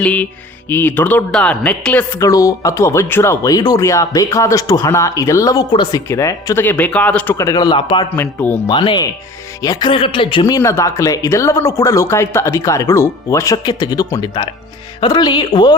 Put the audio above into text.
ಈ ದೊಡ್ಡ ದೊಡ್ಡ ನೆಕ್ಲೆಸ್ಗಳು ಅಥವಾ ವಜ್ರ ವೈಡೂರ್ಯ, ಬೇಕಾದಷ್ಟು ಹಣ ಇದೆಲ್ಲವೂ ಕೂಡ ಸಿಕ್ಕಿದೆ. ಜೊತೆಗೆ ಬೇಕಾದಷ್ಟು ಕಡೆಗಳಲ್ಲಿ ಅಪಾರ್ಟ್ಮೆಂಟು, ಮನೆ, ಎಕರೆಗಟ್ಟಲೆ ಜಮೀನಿನ ದಾಖಲೆ ಇದೆಲ್ಲವನ್ನು ಕೂಡ ಲೋಕಾಯುಕ್ತ ಅಧಿಕಾರಿಗಳು ವಶಕ್ಕೆ ತೆಗೆದುಕೊಂಡಿದ್ದಾರೆ. ಅದರಲ್ಲಿ.